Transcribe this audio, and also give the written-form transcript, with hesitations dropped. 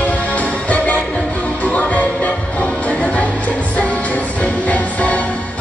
Tết đến đoàn tụ của bên bếp hồng và nồi bánh chưng xanh chờ xuân đang sang.